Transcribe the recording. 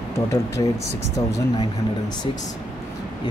Total trade 6,906.